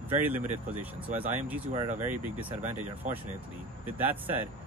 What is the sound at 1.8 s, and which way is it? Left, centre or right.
Speech, right.